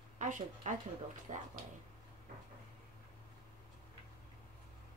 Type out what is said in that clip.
I could have built it that way.